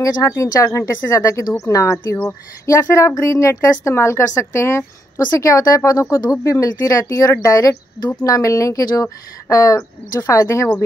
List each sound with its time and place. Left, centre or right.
0.4 s speech: left
6.1 s speech: left
7.4 s speech: left
10.3 s speech: left